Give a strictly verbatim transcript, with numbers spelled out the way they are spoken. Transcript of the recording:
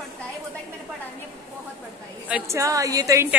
पढ़ता है, बोलता है कि मैंने पढ़ा नहीं है, बहुत पढ़ता है। अच्छा, ये तो।